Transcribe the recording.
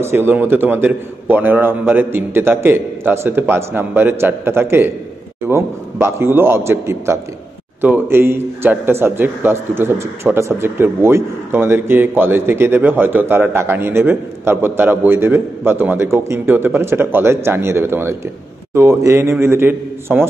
সেগুলোর মধ্যে তোমাদের 15 নম্বরে 3টে থাকে, তার সাথে 5 নম্বরে 4টা থাকে এবং বাকিগুলো অবজেক্টিভ থাকে। তো এই 4টা সাবজেক্ট প্লাস দুটো সাবজেক্ট, 6টা সাবজেক্টের বই তোমাদেরকে কলেজ থেকে দেবে, হয়তো তারা টাকা নিয়ে নেবে, তারপর তারা বই দেবে, বা তোমাদেরকেও কিনতে হতে পারে, সেটা কলেজ জানিয়ে দেবে তোমাদেরকে। তো এএনএম রিলেটেড সমস্ত।